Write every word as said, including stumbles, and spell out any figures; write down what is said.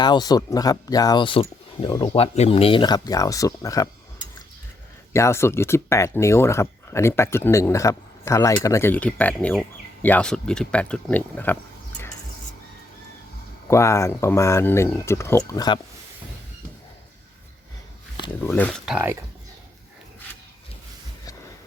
าวสุดนะครับ ยาวสุด เดี๋ยวลองวัดเล่มนี้นะครับ ยาวสุดนะครับ ยาวสุดอยู่ที่ แปด นิ้วนะครับ อันนี้ แปดจุดหนึ่ง นะครับ ถ้าไล่ก็น่าจะอยู่ที่ แปด นิ้ว ยาวสุดอยู่ที่ แปดจุดหนึ่ง นะครับ กว้างประมาณ หนึ่งจุดหก นะครับ เดี๋ยวดูเล่มสุดท้ายครับ